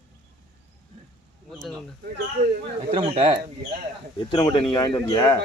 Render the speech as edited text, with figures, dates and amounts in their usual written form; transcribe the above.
எத்தனை மூட்டை? எத்தனை மூட்டை நீங்கள் வாங்கிட்டு வந்தியா?